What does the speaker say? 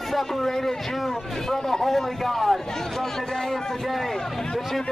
Separated you from a holy God. So today is the day that you can.